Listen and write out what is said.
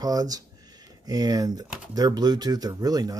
Pods, and they're Bluetooth. They're really nice.